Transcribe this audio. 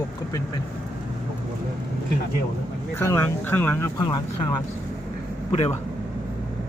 ก็เป็น หมดเลยครึ่งแก้วแล้ว ข้างหลังข้างหลังครับข้างหลังข้างหลัง พูดได้ปะ